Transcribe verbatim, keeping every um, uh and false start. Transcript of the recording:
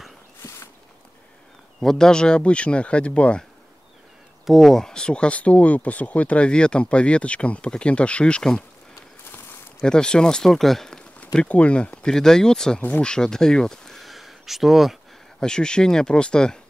Вот даже обычная ходьба по сухостою, по сухой траве, там, по веточкам, по каким-то шишкам. Это все настолько прикольно передается, в уши отдает, что ощущение просто.